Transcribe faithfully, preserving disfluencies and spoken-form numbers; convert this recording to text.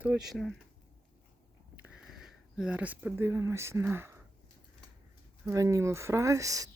Точно. Зараз подивимось на Vanilla Fraise.